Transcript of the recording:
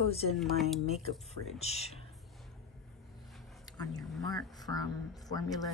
Goes in my makeup fridge. On Your Mark from Formula.